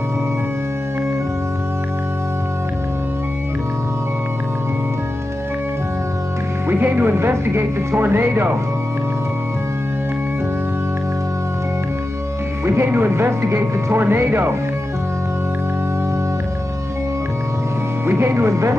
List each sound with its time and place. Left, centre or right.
6.7 s speech: right
12.6 s speech: right
18.0 s speech: right